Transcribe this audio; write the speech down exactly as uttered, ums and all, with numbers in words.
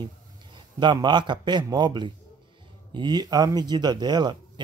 Da marca Permobil. E a medida dela